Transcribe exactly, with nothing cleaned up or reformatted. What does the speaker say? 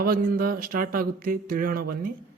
ಯಾವಾಗಿನಿಂದ ಸ್ಟಾರ್ಟ್ ಆಗುತ್ತೆ ತಿಳಿಯೋಣ ಬನ್ನಿ.